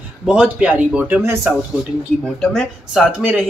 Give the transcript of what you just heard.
बहुत प्यारी बॉटम है, साउथ कॉटन की बॉटम है, साथ में रहे।